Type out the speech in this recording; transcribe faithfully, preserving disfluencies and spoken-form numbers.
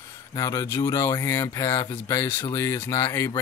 Now the Judo hand path is basically, it's not